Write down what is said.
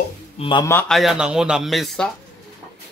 Mama aya nango na mesa.